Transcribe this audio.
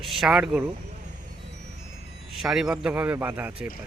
ষাঁড় গরু সারিবদ্ধভাবে বাঁধা আছে। এই পাশে।